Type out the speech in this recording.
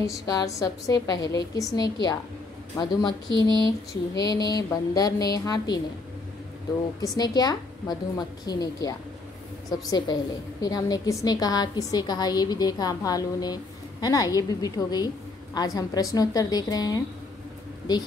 बहिष्कार सबसे पहले किसने किया? मधुमक्खी ने, चूहे ने, बंदर ने, हाथी ने। तो किसने किया? मधुमक्खी ने किया सबसे पहले। फिर हमने किसने कहा, किससे कहा, ये भी देखा, भालू ने, है ना, ये भी बीट हो गई। आज हम प्रश्नोत्तर देख रहे हैं। देखिए।